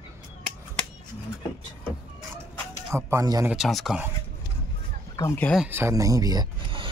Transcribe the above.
अब पानी जाने का चांस कम है, कम क्या है, शायद नहीं भी है।